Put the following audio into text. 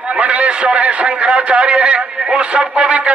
मंडलेश्वर हैं, शंकराचार्य हैं, उन सबको भी।